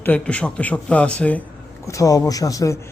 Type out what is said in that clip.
একটু শক্ত শক্ত আছে, কোথাও অবশ আছে।